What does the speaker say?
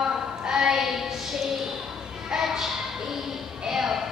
A C H E L.